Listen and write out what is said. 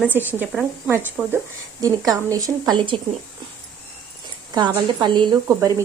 Section చెప్పడం మర్చిపోదు. దీనికి కాంబినేషన్ పల్లి చట్నీ కావాలంటే పల్లీలు, కొబ్బరి.